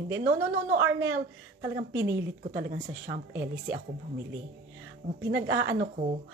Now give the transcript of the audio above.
Hindi. No, no, no, no, Arnel. Talagang pinilit ko talagang sa Champs-Élysées ako bumili. Ang pinag-aano ko,